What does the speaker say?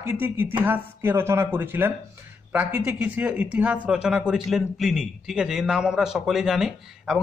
প্রাকৃতিক ইতিহাস কে রচনা করেছিলেন? প্রাকৃতিক ইতিহাস রচনা করেছিলেন প্লিনি, ঠিক আছে, এর নাম আমরা সকলেই জানি। এবং